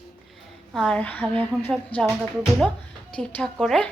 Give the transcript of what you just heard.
আর আমি এখন সব জামা কাপড়গুলো ঠিকঠাক করে।